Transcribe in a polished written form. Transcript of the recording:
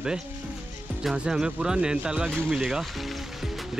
जहाँ से हमें पूरा नैनीताल का व्यू मिलेगा।